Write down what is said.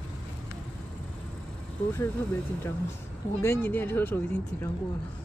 不是特别紧张，我跟你练车的时候已经紧张过了。